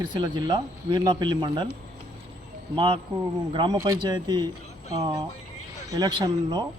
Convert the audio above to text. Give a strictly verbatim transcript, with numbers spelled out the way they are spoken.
సిరిసిల్ల జిల్లా వీర్నపల్లి మండల్. మాకు గ్రామ పంచాయతీ ఆ, ఎలక్షన్లో.